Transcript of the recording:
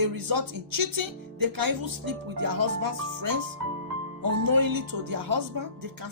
Result in cheating. They can even sleep with their husband's friends unknowingly to their husband. They can.